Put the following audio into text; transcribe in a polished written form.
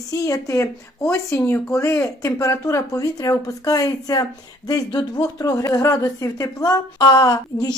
Сіяти осінню, коли температура повітря опускається десь до 2-3 градусів тепла, а